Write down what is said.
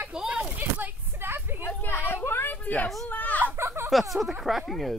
Go! It like snapping its Okay, I leg. Yes. warranty, I will laugh. That's what the cracking is.